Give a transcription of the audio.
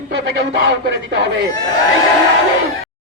থেকে উধাও করে দিতে হবে। এই জন্য আমি।